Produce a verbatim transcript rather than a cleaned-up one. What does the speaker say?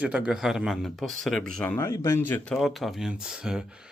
Toga Harman posrebrzona i będzie to, a więc.